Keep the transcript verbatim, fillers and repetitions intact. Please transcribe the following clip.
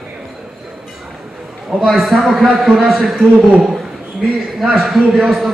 Ovaj, samo kratko o našem klubu. Mi, naš klub je osnovan.